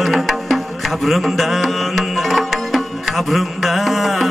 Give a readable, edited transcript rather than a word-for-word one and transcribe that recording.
Qabrimdan, qabrimdan.